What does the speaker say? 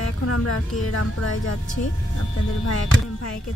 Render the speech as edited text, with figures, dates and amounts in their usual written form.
এখন আমরা আর কি রামপুরায় যাচ্ছি। আপনাদের ভাইয়াকে।